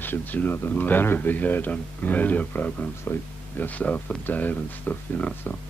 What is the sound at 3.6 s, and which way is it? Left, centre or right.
Speech, left.